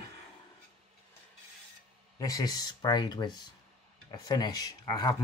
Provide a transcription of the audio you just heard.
This is sprayed with a finish. I have